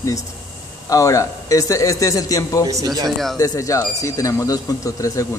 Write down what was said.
Listo. Ahora, este es el tiempo de sellado, ¿sí? Tenemos 2.3 segundos.